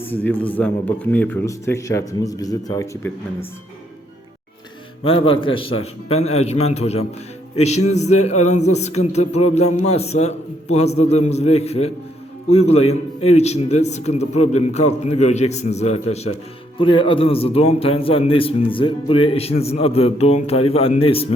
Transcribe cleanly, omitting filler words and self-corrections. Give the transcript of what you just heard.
Yıldızlama bakımı yapıyoruz. Tek şartımız bizi takip etmeniz. Merhaba arkadaşlar, ben Ercüment Hocam. Eşinizle aranızda sıkıntı, problem varsa bu hazırladığımız vekfi uygulayın. Ev içinde sıkıntı, problemi kalktığını göreceksiniz arkadaşlar. Buraya adınızı, doğum tarihinizi, anne isminizi, buraya eşinizin adı, doğum tarihi ve anne ismi.